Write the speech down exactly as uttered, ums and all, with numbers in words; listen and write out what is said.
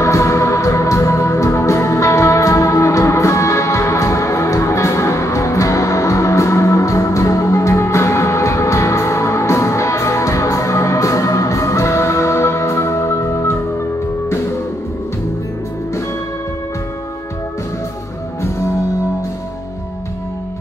(no speech)